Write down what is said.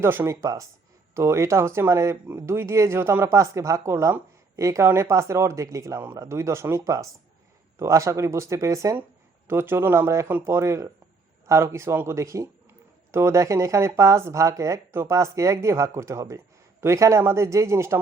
2.5। তো এটা হচ্ছে মানে 2 দিয়ে যেহেতু আমরা 5কে ভাগ করলাম, এই কারণে 5-এর অর্ধেক লিখলাম আমরা 2.5। তো আশা করি বুঝতে পেরেছেন। তো চলুন আমরা এখন পরের আরও কিছু অঙ্ক দেখি। তো দেখেন এখানে 5 ভাগ 1, তো 5কে 1 দিয়ে ভাগ করতে হবে। তো এখানে আমাদের যেই জিনিসটা